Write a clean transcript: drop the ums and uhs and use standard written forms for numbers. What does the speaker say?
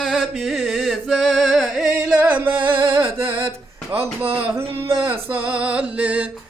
Bize eyle medet. Allahümme salli.